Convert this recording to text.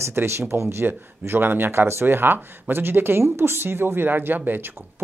Esse trechinho para um dia jogar na minha cara se eu errar, mas eu diria que é impossível virar diabético.